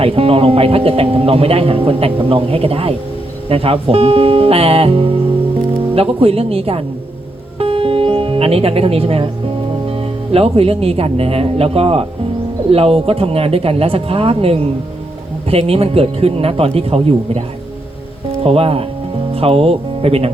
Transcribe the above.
ส่ทำนองลงไป ถ้าเกิดแต่งทำนองไม่ได้หาคนแต่งทำนองให้ก็ได้ นะครับผมแต่ เราก็คุยเรื่องนี้กัน อันนี้ดังได้เท่านี้ใช่ไหมฮะ เราก็คุยเรื่องนี้กันนะฮะแล้วก็ เราก็ทำงานด้วยกันแล้วสักพักหนึ่ง เพลงนี้มันเกิดขึ้นนะตอนที่เขาอยู่ไม่ได้ เพราะว่าเขาไปเป็นนาง